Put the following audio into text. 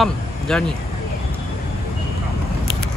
Johnny.